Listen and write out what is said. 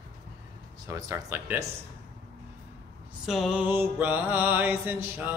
So it starts like this. So rise and shine.